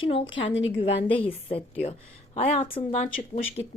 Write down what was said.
Ol, kendini güvende hisset diyor. Hayatından çıkmış gitmiş.